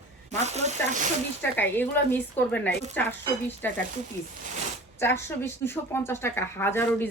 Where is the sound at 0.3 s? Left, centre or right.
Right.